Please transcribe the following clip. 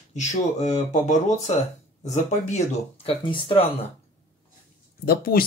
еще побороться за победу, как ни странно. Допустим.